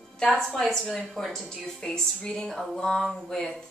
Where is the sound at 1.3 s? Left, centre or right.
Centre.